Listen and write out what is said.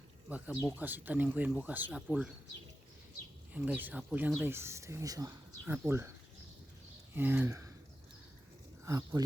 Baka bukas itanim ko yan bukas, apple. Yan guys, apple yan guys. Ito guys, oh, apple. Yan. Apple.